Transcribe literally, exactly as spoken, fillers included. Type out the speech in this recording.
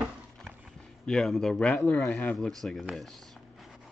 Yeah, the Rattler I have looks like this.